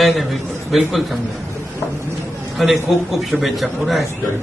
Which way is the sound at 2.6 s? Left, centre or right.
Centre.